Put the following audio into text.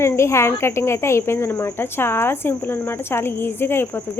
అండి, hand cutting అయితే అయిపోయింది అనమాట. చాలా సింపుల్ అనమాట, చాలా ఈజీగా అయిపోతుంది.